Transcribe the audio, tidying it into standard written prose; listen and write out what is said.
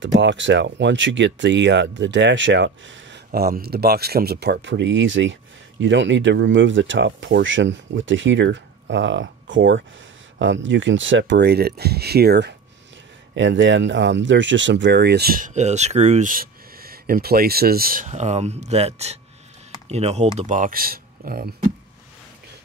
The box out. Once you get the dash out, the box comes apart pretty easy. You don't need to remove the top portion with the heater core. You can separate it here, and then there's just some various screws in places that hold the box.